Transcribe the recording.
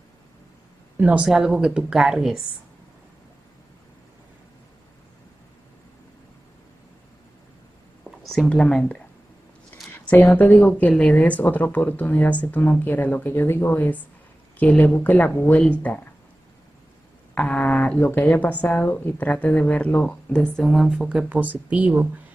no sea algo que tú cargues. Simplemente. O sea, yo no te digo que le des otra oportunidad si tú no quieres. Lo que yo digo es que le busque la vuelta a lo que haya pasado y trate de verlo desde un enfoque positivo.